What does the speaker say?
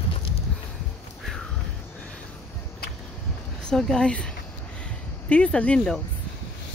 So guys, these are Lindos.